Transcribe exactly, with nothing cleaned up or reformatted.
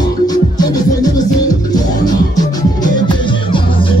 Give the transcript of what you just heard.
Ne bɛ se, ne bɛ se.